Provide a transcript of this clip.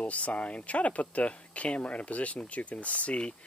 Sign. Try to put the camera in a position that you can see.